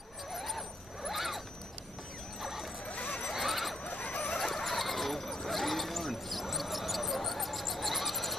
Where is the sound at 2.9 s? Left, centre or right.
Left.